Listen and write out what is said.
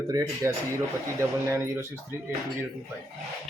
6388025 99063 82025।